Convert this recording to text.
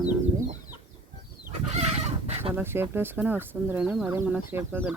ఉంది. చాలా షేప్లెస్గానే వస్తుంది రండి. మరి మన షేప్గా.